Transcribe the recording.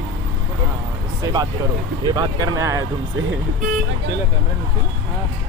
हाँ, उससे बात करो, ये बात करने आया तुमसे।